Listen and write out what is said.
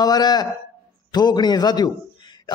Power ठोकनी है साथियों।